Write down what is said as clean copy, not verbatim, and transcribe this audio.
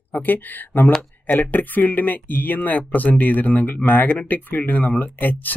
Okay, നമ്മൾ electric ഫീൽഡിനെ E എന്ന് റെപ്രസെൻറ്റ് ചെയ്തിരുന്നെങ്കിൽ മാഗ്നറ്റിക് ഫീൽഡിനെ നമ്മൾ എച്ച്.